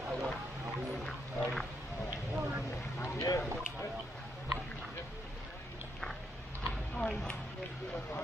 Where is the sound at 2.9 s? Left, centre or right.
Left.